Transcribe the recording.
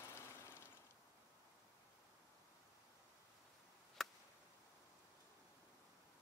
(no speech)